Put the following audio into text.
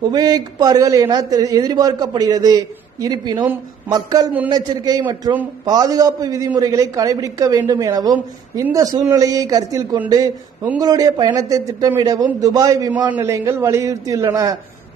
உபயோகிப்பார்கள் என எதிர்பார்க்கப்படுகிறது. இருப்பினும் மக்கள் முன்னெச்சரிக்கை மற்றும் பாதுகாப்பு விதிமுறைகளை கடைபிடிக்க வேண்டும் எனவும் இந்த சூழ்நிலையை கருத்தில் கொண்டு உங்களுடைய பயணத்தை திட்டமிடவும் துபாய் விமான நிலையங்கள் வலியுறுத்தியுள்ளன.